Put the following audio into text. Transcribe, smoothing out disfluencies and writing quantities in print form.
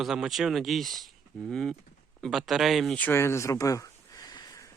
Замочив, надіюсь, батареям нічого я не зробив.